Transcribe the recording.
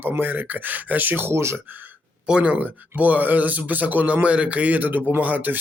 Америки, а ще хуже. Поняли? Бо закон Америки і це допомагати.